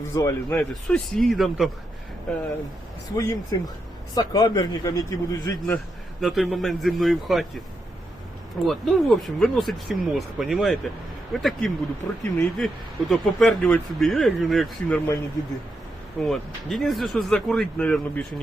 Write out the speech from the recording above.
В залі, знаєте, сусідам там, своїм цим сокамерникам, які будуть жити на той момент зі мною в хаті. Вот. Ну, в общем, виносить всім мозг, понимаете? Вот таким буду противний йти, ото попердювати собі, як всі нормальні діди. Вот. Єдине, що закурить, наверное, більше.